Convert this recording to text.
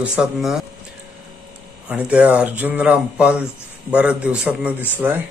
दिवसातनं आणि त्या अर्जुन रामपाल बऱ्याच दिवसातनं दिसलाय.